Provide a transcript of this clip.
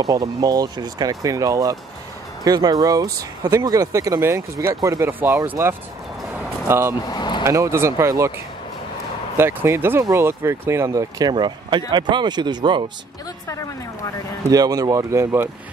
Up all the mulch and just kind of clean it all up. Here's my rose. I think we're going to thicken them in because we got quite a bit of flowers left. I know it doesn't probably look that clean. It doesn't really look very clean on the camera. I promise you there's rose. It looks better when they're watered in. Yeah, when they're watered in, but